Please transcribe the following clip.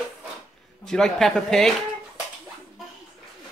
Do you like Peppa Pig?